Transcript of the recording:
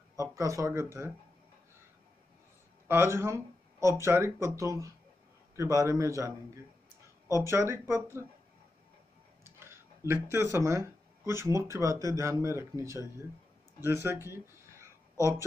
आपका स्वागत है। आज हम औपचारिक पत्रों के बारे में जानेंगे। औपचारिक पत्र लिखते समय कुछ मुख्य बातें ध्यान में रखनी चाहिए, जैसे कि।